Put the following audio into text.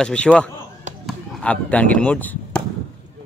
Joshua. Abtan gini mods.